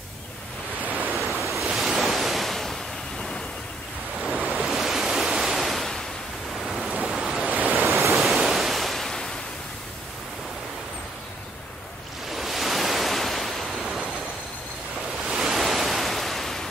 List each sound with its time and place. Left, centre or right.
1.1 s waves: centre
1.8 s ocean: centre
4.2 s waves: centre
4.5 s waves: centre
7.0 s waves: centre
8.1 s ocean: centre
12.4 s waves: centre
15.2 s waves: centre